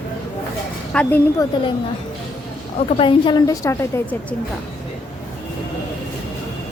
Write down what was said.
అది తిని పోతలే, ఇంకా ఒక 10 నిమిషాలు ఉంటే స్టార్ట్ అవుతాయి చర్చి ఇంకా.